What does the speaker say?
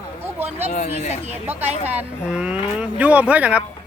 อุบลกับศรีสะเกษบ่ไกลกัน อยู่อำเภอหยังครับ?